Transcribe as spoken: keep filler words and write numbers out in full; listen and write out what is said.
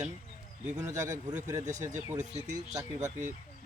বিভিন্ন জায়গায় ঘুরে ফিরে দেশের যে পরিস্থিতি, চাকরি বাকরি।